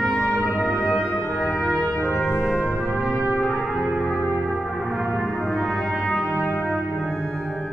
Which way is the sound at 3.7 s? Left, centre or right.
Centre.